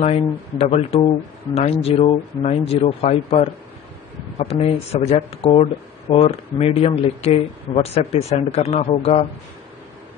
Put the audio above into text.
92290905 पर अपने subject code और मीडियम लिख के व्हाट्सएप पे सेंड करना होगा।